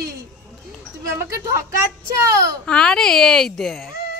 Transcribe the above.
তুমি আমাকে ঠকাচ্ছ। আরে এই দেখ।